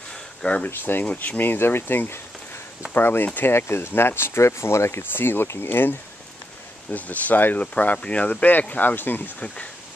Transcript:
Garbage thing, which means everything is probably intact. It is not stripped from what I could see looking in. This is the side of the property. Now the back obviously needs